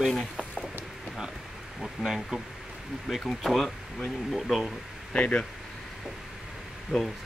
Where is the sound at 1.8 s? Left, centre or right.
Centre.